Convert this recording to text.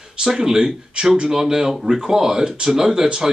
Secondly, children are now required to know their